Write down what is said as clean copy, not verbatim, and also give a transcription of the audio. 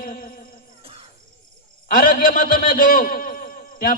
આરોગ્યમાં તમે જુઓ ત્યાં.